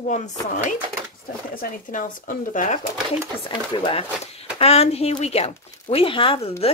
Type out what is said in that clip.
One side. Just don't think there's anything else under there. I've got papers everywhere. And here we go. We have the